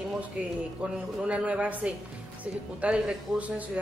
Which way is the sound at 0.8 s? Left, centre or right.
Right.